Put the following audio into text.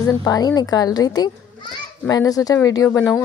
दिन पानी निकाल रही थी, मैंने सोचा वीडियो बनाऊं।